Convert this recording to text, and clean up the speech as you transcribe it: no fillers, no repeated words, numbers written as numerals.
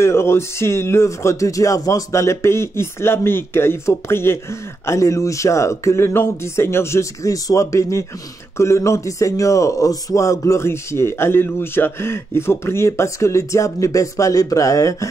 Aussi l'œuvre de Dieu avance dans les pays islamiques. Il faut prier. Alléluia. Que le nom du Seigneur Jésus-Christ soit béni. Que le nom du Seigneur soit glorifié. Alléluia. Il faut prier parce que le diable ne baisse pas les bras. Hein.